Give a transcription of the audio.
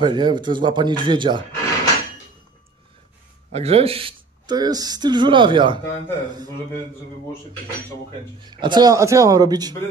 Nie? To jest łapa niedźwiedzia. A Grześ to jest styl żurawia. Ten, bo żeby było szybciej, żeby sobą chęci. A co ja mam robić?